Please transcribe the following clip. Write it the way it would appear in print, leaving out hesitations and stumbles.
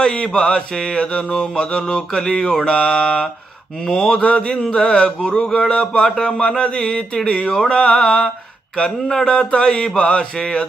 ಈ ಭಾಷೆ ಅದನ್ನು ಮೊದಲು ಕಲಿಯೋಣ. ಮೋದದಿಂದ ಗುರುಗಳ ಪಾಠ ಮನದಿ ತಿಳಿಯೋಣ. ಕನ್ನಡ ತಾಯಿ ಭಾಷೆ.